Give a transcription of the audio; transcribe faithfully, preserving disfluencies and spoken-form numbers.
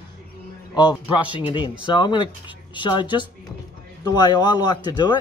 of brushing it in. So I'm gonna show just the way I like to do it.